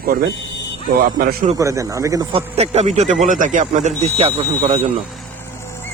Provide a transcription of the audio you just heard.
করবেন। তো আপনারা শুরু করে দেন। আমি কিন্তু প্রত্যেকটা ভিডিওতে বলে থাকি আপনাদের দৃষ্টি আকর্ষণ করার জন্য।